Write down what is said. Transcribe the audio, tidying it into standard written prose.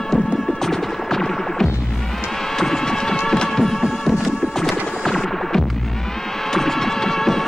(no speech)